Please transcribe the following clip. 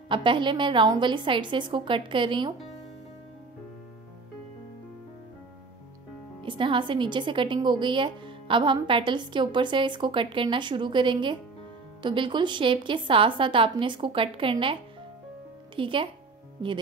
अब पहले मैं राउंड वाली साइड से इसको कट कर रही हूँ। इस तरह से नीचे से कटिंग हो गई है। अब हम पेटल्स के ऊपर से इसको कट करना शुरू करेंगे। तो बिल्कुल शेप के साथ साथ आपने इसको कट करना है, ठीक है। ये।